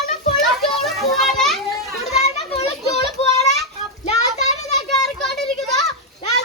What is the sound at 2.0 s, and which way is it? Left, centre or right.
Children playing, left.